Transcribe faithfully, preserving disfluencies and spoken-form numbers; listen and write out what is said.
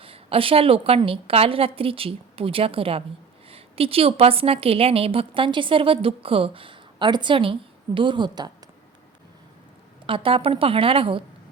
अशा लोकांनी कालरात्रीची पूजा करावी. तिची उपासना केल्याने भक्तांचे सर्व दुःख, अडचणी दूर होतात. आता आपण पाहणार आहोत.